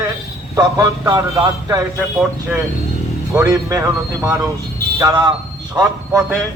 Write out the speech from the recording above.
তখন তার রাজটা এসে পড়ছে গরিব মেহনতি মানুষ, যারা সৎ পথে।